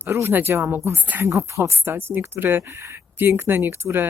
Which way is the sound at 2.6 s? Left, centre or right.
Right.